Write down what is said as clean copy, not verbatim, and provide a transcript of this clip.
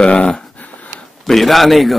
北大那个。